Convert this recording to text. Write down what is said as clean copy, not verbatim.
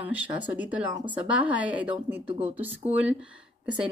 Siya. So, dito lang ako sa bahay. I don't need to go to school kasi.